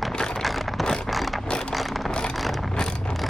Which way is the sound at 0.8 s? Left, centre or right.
Centre.